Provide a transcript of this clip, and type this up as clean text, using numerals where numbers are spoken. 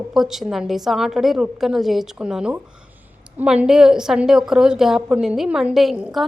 నొప్పి వచ్చిందండి. Saturday root canal చేయించుకున్నాను. మండే సండే ఒక్కరోజు గ్యాప్ ఉండింది. మండే ఇంకా.